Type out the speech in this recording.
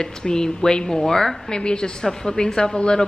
Fits me way more. Maybe it just shuffle things up a little.